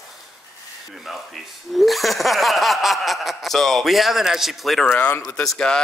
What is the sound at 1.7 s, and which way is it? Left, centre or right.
Speech, centre.